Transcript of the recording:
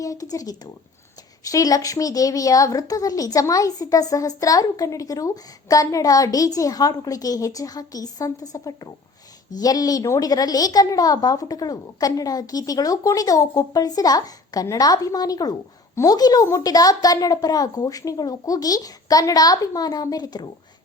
ಜರುಗಿತು. ಶ್ರೀ ಲಕ್ಷ್ಮೀ ದೇವಿಯ ವೃತ್ತದಲ್ಲಿ ಜಮಾಯಿಸಿದ್ದ ಸಹಸ್ರಾರು ಕನ್ನಡಿಗರು ಕನ್ನಡ ಡಿಜೆ ಹಾಡುಗಳಿಗೆ ಹೆಜ್ಜೆ ಹಾಕಿ ಸಂತಸಪಟ್ಟರು. ಎಲ್ಲಿ ನೋಡಿದರಲ್ಲಿ ಕನ್ನಡ ಬಾವುಟಗಳು, ಕನ್ನಡ ಗೀತೆಗಳು ಕುಣಿದು ಕುಪ್ಪಳಿಸಿದ ಕನ್ನಡಾಭಿಮಾನಿಗಳು, ಮುಗಿಲು ಮುಟ್ಟಿದ ಕನ್ನಡ ಪರ ಘೋಷಣೆಗಳು ಕೂಗಿ ಕನ್ನಡಾಭಿಮಾನ ಮೆರೆದರು.